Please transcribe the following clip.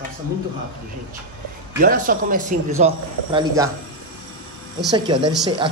Passa muito rápido, gente. E olha só como é simples, ó, pra ligar. Isso aqui, ó, deve ser...